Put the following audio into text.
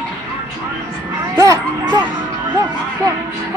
Back, back, back, back.